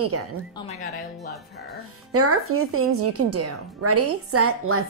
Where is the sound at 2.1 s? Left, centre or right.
Right.